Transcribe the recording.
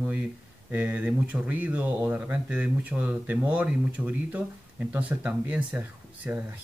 de mucho ruido o de repente de mucho temor y mucho grito, entonces también se